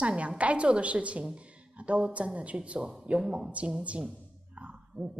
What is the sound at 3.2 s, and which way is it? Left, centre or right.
Speech, centre.